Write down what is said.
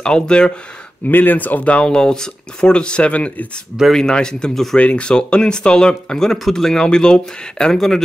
Out there, millions of downloads, 4.7, it's very nice in terms of rating. So Uninstaller, I'm gonna put the link down below, and I'm gonna